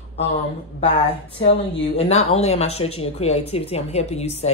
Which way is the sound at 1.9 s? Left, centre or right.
Left.